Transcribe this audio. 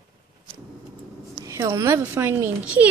He'll never find me in here.